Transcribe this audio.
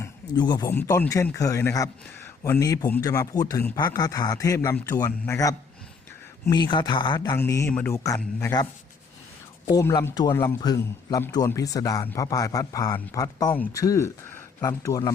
อยู่กับผมต้นเช่นเคยนะครับ วันนี้ผมจะมาพูดถึงพระคาถาเทพลำจวนนะครับ มีคาถาดังนี้มาดูกันนะครับ โอมลำจวนลำพึงลำจวนพิสดารพระพายพัดผ่านพัดต้องชื่อลำจวนลำ